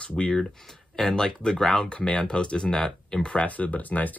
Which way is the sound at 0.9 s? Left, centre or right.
Centre.